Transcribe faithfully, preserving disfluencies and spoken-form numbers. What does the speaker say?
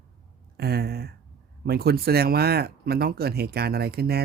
อ่า เหมือนคุณแสดงว่ามันต้องเกิดเหตุการณ์อะไรขึ้นแน่